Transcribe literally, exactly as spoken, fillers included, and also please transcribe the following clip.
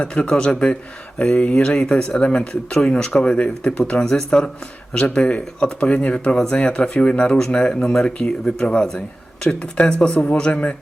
Tylko żeby, jeżeli to jest element trójnóżkowy typu tranzystor, żeby odpowiednie wyprowadzenia trafiły na różne numerki wyprowadzeń. Czy w ten sposób włożymy,